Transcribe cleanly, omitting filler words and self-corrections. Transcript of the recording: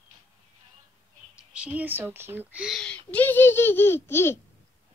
She is so cute.